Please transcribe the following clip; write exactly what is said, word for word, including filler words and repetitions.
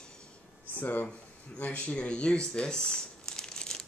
So I'm actually gonna use this.